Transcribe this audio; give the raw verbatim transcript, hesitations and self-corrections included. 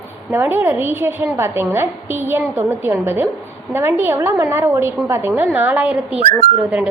இந்த வண்டியோட ரிஜிஸ்ட்ரேஷன் பார்த்தீங்கன்னா டிஎன் தொண்ணூற்றி ஒன்பது. இந்த வண்டி எவ்வளோ மணி நேரம் ஓடிட்டுன்னு பார்த்தீங்கன்னா நாலாயிரத்தி இரநூத்தி இருபத்தி ரெண்டு.